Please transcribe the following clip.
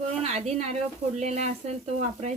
करून आधी नारळ फोडलेला असेल तो वापरायचा.